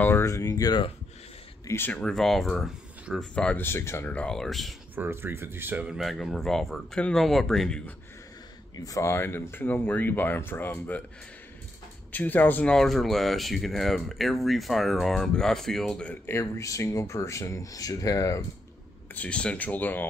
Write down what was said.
And you can get a decent revolver for $500 to $600 for a 357 Magnum revolver, depending on what brand you find and depending on where you buy them from. But $2,000 or less, you can have every firearm that I feel that every single person should have. It's essential to own.